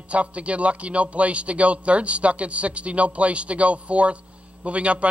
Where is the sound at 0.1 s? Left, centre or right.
Right.